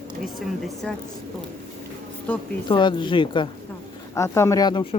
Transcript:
80, 100, 150. То аджика. Так. А там рядом що?